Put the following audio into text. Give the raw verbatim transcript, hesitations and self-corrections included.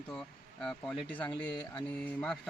तो क्वालिटी चांगली आहे आणि महाराष्ट्र.